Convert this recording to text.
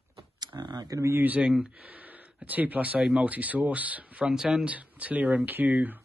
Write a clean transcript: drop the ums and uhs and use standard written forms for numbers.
Going to be using a T plus A multi-source front end, Telia MQ